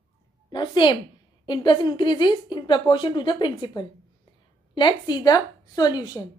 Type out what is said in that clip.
Now same, interest increases in proportion to the principal. Let's see the solution.